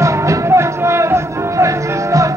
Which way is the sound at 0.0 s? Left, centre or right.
Right.